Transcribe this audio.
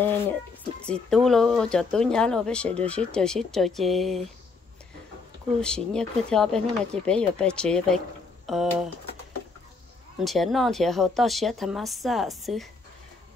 Chỉ tu lô cho tu nhá lô bé sẽ được xí trời chị cô xí nhá cứ theo bên nó là chị bé giờ bé chế bé thiệt non thiệt hậu tao sẽ thăm massage sư.